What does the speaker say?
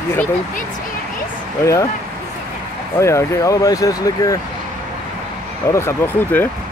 Hier gaat ook. Dit is. Oh ja? Oh ja, kijk, allebei zijn ze lekker. Oh, dat gaat wel goed, hè?